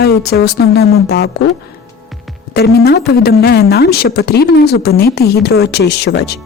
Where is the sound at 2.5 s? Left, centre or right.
Left.